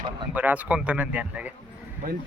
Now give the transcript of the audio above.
बरं, आज कोणतं नंदी आणलं काय? बैल.